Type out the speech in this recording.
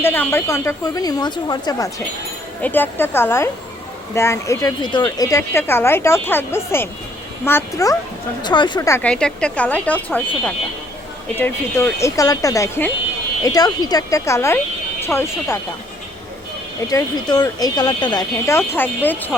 Number contact করবেন, imo আছে, WhatsApp আছে। এটা একটা কালার, দেন এটার ভিতর এটা একটা কালার, এটাও থাকবে সেম মাত্র 600 টাকা। এটা একটা কালার, এটাও 600 টাকা। এটার ভিতর এই কালারটা দেখেন, এটাও হিট একটা কালার, 600 টাকা। এটার ভিতর এই কালারটা দেখেন, এটাও থাকবে।